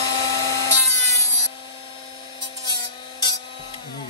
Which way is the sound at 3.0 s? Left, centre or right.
Centre.